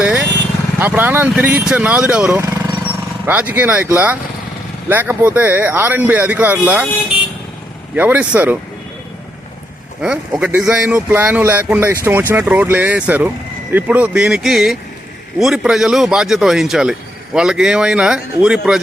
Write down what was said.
ఆ ప్రాణాన్ని తిరిగిచ్చే నాదుడు ఎవరు? రాజకీయ నాయకులా లేకపోతే R&B అధికారులా? ఎవరిస్తారు? ఒక డిజైను ప్లాను లేకుండా ఇష్టం వచ్చినట్టు రోడ్లు వేసేశారు. ఇప్పుడు దీనికి ఊరి ప్రజలు బాధ్యత వహించాలి. వాళ్ళకి ఏమైనా ఊరి ప్రజలు.